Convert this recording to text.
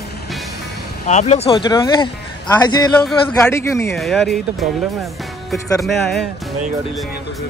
आप लोग सोच रहे होंगे आज ये लोगों के पास गाड़ी क्यों नहीं है। यार यही तो प्रॉब्लम है, कुछ करने आए हैं। नई गाड़ी लेनी है तो फिर।